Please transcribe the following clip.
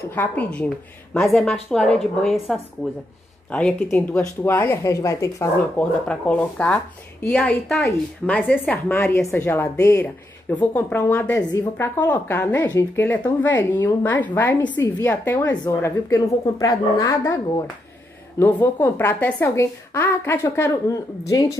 Rapidinho. Mas é mais toalha de banho, essas coisas. Aí aqui tem duas toalhas, a Regi vai ter que fazer uma corda pra colocar. E aí tá aí. Mas esse armário e essa geladeira, eu vou comprar um adesivo pra colocar, né, gente? Porque ele é tão velhinho, mas vai me servir até umas horas, viu? Porque eu não vou comprar nada agora. Não vou comprar, até se alguém... Ah, Kátia, eu quero... Gente,